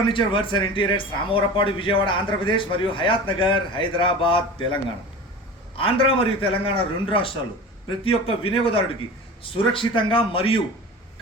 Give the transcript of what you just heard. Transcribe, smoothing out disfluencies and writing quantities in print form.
Furniture works and interiors, Ramavarappadu, Vijayawada, Andhra Pradesh మరియు హయాత్ నగర్, హైదరాబాద్, తెలంగాణ. ఆంధ్ర మరియు తెలంగాణ రెండు రాష్ట్రాలు ప్రతి ఒక్క వినియోగదారుడికి సురక్షితంగా మరియు